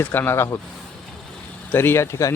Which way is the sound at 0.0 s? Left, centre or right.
Left.